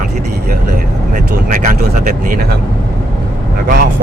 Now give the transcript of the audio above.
ที่ดีเยอะเลยในการจูนสเต็ปนี้นะครับ แล้วก็